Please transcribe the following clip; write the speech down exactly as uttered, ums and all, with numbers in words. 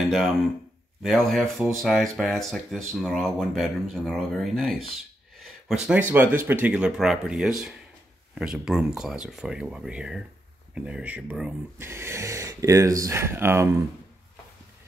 And um, they all have full-size baths like this, and they're all one bedrooms, and they're all very nice. What's nice about this particular property is there's a broom closet for you over here, and there's your broom, is um,